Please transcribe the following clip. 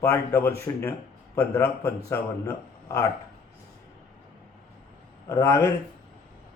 50015558. Raver.